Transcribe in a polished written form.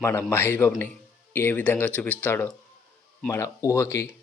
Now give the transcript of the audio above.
మన మహేష్ బాబుని ఏ విధంగా చూపిస్తాడో మన ఊహకి.